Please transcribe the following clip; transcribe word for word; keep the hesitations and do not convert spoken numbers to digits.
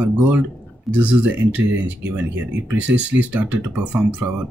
For gold, this is the entry range given here. It precisely started to perform for